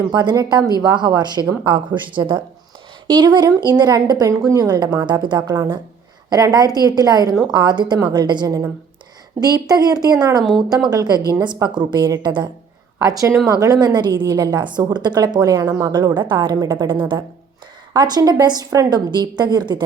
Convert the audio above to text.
18-ാം വിവാഹ വാർഷികം ആഘോഷിച്ചത്. ഇരുവരും ഇന്ന് രണ്ട് പെൺകുഞ്ഞുങ്ങളുടെ മാതാപിതാക്കളാണ്. 2008-ലായിരുന്നു ആദ്യത്തെ മകളുടെ ജനനം. ദീപ്തകീർത്തി എന്നാണ് മൂത്ത മകൾക്ക് ഗിന്നസ് പക്രു പേരിട്ടത്. അച്ഛനും മകളും എന്ന രീതിയിലല്ല, സുഹൃത്തുക്കളെ പോലെയാണ് മകളോട് താരമിടപെടുന്നത്. അച്ഛന്റെ ബെസ്റ്റ് ഫ്രണ്ടും ദീപ്തകീർത്തി.